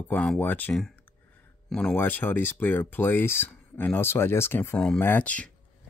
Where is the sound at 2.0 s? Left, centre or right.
Left.